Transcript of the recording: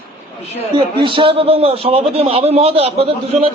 পীর সাহেব এবং সভাপতি আমি মহোদয়, আপনাদের দুজনের।